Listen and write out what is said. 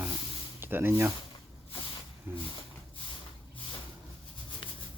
Kita ninyo.